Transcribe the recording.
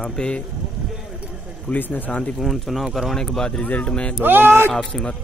यहाँ पे पुलिस ने शांतिपूर्ण चुनाव करवाने के बाद रिजल्ट में लोगों में आपसी मत।